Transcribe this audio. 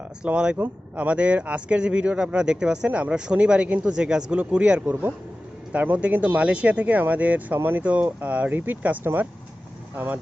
আসসালামু আলাইকুম। আমাদের আজকের যে ভিডিওটা আপনারা দেখতে পাচ্ছেন, আমরা শনিবারে কিন্তু যে গাছগুলো কুরিয়ার করব তার মধ্যে কিন্তু মালয়েশিয়া থেকে আমাদের সম্মানিত রিপিট কাস্টমার আমাদের।